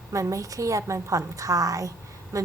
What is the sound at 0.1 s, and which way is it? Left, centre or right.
Speech, right.